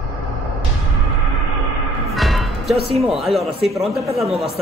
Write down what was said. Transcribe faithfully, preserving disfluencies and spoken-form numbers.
Ciao Simo, allora sei pronta per la nuova stagione?